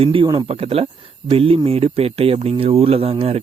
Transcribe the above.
திண்டிவனம் பக்கத்தில் வெள்ளிமேடு பேட்டை அப்படிங்கிற ஊரில் தாங்க.